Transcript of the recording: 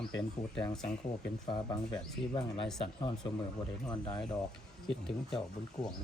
เป็นผู้แต่งสังโฆเป็นฟ้าบังแวดสีว่างลายสัตว์นอนสมือบ่ได้นอนได้ดอก คิดถึงเจ้าบุญกวง